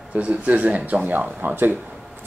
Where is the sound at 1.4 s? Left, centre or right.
Right.